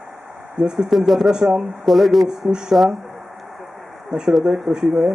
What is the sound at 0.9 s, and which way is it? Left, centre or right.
Speech, centre.